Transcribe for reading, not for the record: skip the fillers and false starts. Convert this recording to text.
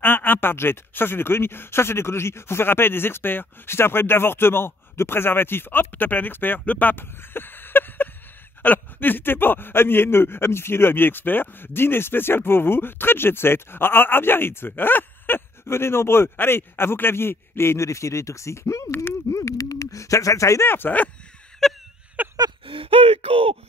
Un par jet. Ça, c'est l'économie. Ça, c'est l'écologie. Faut faire appel à des experts. Si c'est un problème d'avortement, de préservatif, hop, t'appelles un expert, le pape. Alors, n'hésitez pas, amis haineux, amis fielleux, amis experts, dîner spécial pour vous, très jet set, à Biarritz. Hein? Venez nombreux. Allez, à vos claviers, les haineux, les fielleux, les toxiques. Ça énerve, ça, hein? Oh, les cons.